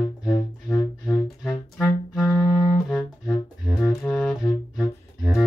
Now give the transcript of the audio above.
(no speech)